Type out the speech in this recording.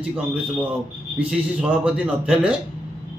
Congress PCC ସଭାପତି ନଥିଲେ।